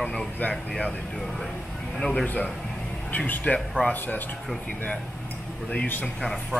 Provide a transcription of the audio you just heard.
Don't know exactly how they do it, but I know there's a two-step process to cooking that where they use some kind of